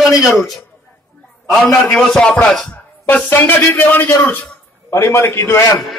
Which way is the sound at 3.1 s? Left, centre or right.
Left.